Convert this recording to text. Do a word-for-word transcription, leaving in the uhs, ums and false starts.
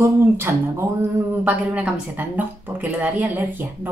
Con un chándal, con un vaquero y una camiseta, no, porque le daría alergia, no.